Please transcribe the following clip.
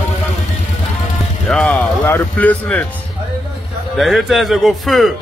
Yeah, we are replacing it. The haters, they go fail.